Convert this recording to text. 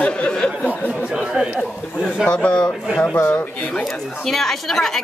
How about You know, I should have brought.